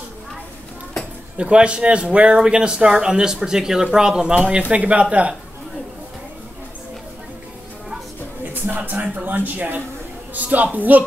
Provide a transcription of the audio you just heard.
The question is, where are we going to start on this particular problem? I want you to think about that. It's not time for lunch yet. Stop looking.